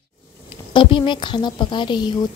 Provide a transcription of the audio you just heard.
अभी मैं खाना पका रही हूँ।